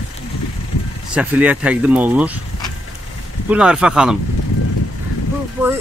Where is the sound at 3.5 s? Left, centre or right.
Centre.